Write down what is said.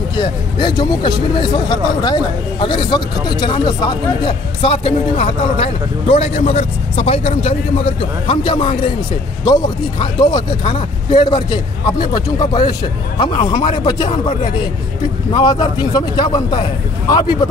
किया है। ये जम्मू कश्मीर में इस वक्त हड़ताल उठाए ना, अगर इस वक्त खते चना में 7 कमेटी है, 7 कमेटी में हड़ताल उठाए ना, डोडे के मगर सफाई कर्मचारी के मगर क्यों? हम क्या मांग रहे हैं इनसे? दो वक्त के खाना पेट भर के, अपने बच्चों का भविष्य। हम हमारे बच्चे अनपढ़ रह गए, 9,300 में क्या बनता है? आप ही बता।